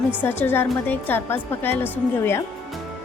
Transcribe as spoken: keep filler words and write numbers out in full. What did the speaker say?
मिक्सरच्या जारमध्ये एक चार पाच पकळ्या लसूण घेऊया.